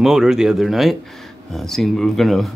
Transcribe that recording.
Motor the other night. Seen we were going to